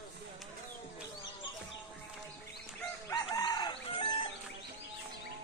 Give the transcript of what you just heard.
(no speech)